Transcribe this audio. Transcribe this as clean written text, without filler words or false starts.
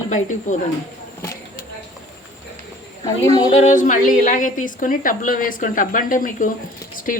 బయటికి పోదండి. మళ్ళీ మూడో రోజు మళ్ళీ ఇలాగే తీసుకొని టబ్లో వేసుకొని, టబ్ అంటే మీకు స్టీల్.